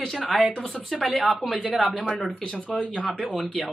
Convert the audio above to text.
आए तो वो सबसे पहले आपको मिल जाएगा अगर आपने हमारे नोटिफिकेशन को यहाँ पे ऑन किया।